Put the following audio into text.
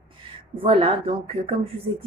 Voilà, donc comme je vous ai dit,